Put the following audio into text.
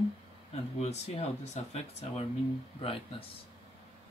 And we'll see how this affects our mean brightness.